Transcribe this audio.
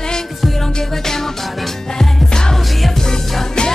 'Cause we don't give a damn about a thing. I will be a freak.